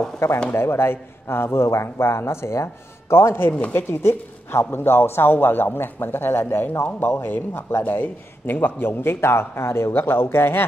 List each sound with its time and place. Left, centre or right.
0.5 s a man's voice: left